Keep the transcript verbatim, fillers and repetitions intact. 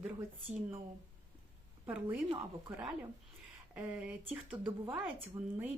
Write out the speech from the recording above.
Дорогоцінну перлину або коралю, ті, хто добувають, вони